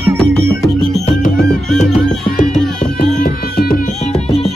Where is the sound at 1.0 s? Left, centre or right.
Left.